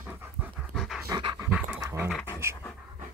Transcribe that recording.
你可了，别事。